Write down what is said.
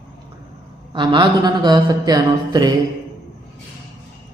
ಆ ಮಾತು ನನಗೆ ಸತ್ಯ ಅನ್ನಿಸ್ತ್ರಿ.